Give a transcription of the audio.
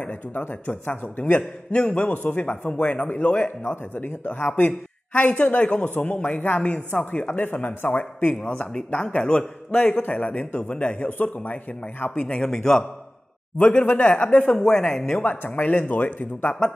Để chúng ta có thể chuyển sang sử dụng tiếng Việt. Nhưng với một số phiên bản firmware nó bị lỗi ấy, nó có thể dẫn đến hiện tượng hao pin. Hay trước đây có một số mẫu máy Garmin sau khi update phần mềm xong ấy, pin của nó giảm đi đáng kể luôn. Đây có thể là đến từ vấn đề hiệu suất của máy khiến máy hao pin nhanh hơn bình thường. Với cái vấn đề update firmware này, nếu bạn chẳng may lên rồi ấy, thì chúng ta bắt